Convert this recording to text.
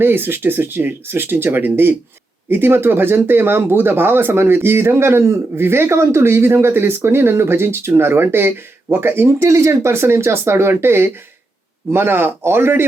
ఈ సృష్టి సృష్టించబడింది. ఇతిమత్వ భజంతే మాం భూత భావ సమన్విత. ఈ విధంగా నన్ను వివేకవంతులు ఈ విధంగా తెలుసుకొని నన్ను భజించుచున్నారు. అంటే ఒక ఇంటెలిజెంట్ పర్సన్ ఏం చేస్తాడు అంటే, మన ఆల్రెడీ